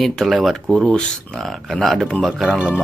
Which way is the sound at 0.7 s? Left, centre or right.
Centre.